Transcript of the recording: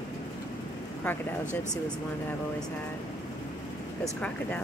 Crocodile Gypsy was one that I've always had. Because Crocodile